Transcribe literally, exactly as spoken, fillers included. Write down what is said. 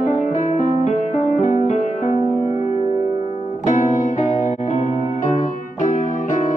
(no speech)